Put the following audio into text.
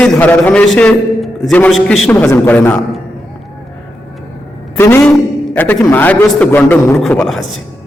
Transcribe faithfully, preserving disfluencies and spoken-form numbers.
ধরাধামে এসে যে মানুষ কৃষ্ণ ভজন করে না, তিনি একটা কি মায়াগ্রস্ত গণ্ড মূর্খ বলা হচ্ছে।